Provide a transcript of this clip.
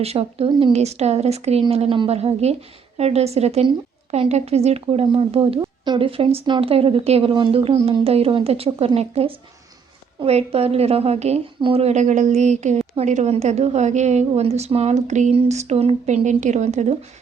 ಶಾಪ್ದು. ನಿಮಗೆ ಇಷ್ಟ ಆದರೆ ಸ್ಕ್ರೀನ್ ಮೇಲೆ ನಂಬರ್ ಹಾಗೆ ಅಡ್ರೆಸ್ ಇರುತ್ತೆ, ಕಾಂಟ್ಯಾಕ್ಟ್ ವಿಸಿಟ್ ಕೂಡ ಮಾಡ್ಬೋದು. ನೋಡಿ ಫ್ರೆಂಡ್ಸ್, ನೋಡ್ತಾ ಇರೋದು ಕೇವಲ 1 ಗ್ರಾಮಿಂದ ಇರುವಂಥ choker necklace. White pearl ಇರೋ ಹಾಗೆ ಮೂರು ಎಳೆಗಳಲ್ಲಿ ಮಾಡಿರುವಂಥದ್ದು, ಹಾಗೆ ಒಂದು small green stone pendant ಇರುವಂಥದ್ದು.